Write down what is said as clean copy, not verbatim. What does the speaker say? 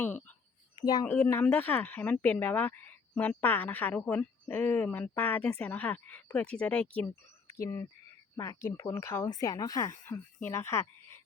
อย่างอื่นนำเด้อค่ะ ให้มันเป็นแบบว่าเหมือนป่านะคะ ทุกคน เออเหมือนป่าจังซี้เนาะค่ะ เพื่อที่จะได้กิน หมากกินผลเขาจั่งซี้เนาะค่ะนี่ละค่ะ